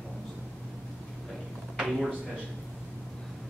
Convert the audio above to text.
Thank you. Any more discussion?